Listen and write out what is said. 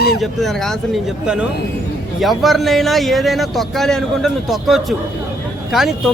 నేను చెప్తాను, దానికి ఆన్సర్ నేను చెప్తాను. ఎవరినైనా ఏదైనా తొక్కాలి అనుకుంటే నువ్వు తొక్కొచ్చు, కానీ.